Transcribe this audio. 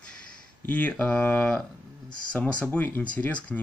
И, само собой, интерес к нему.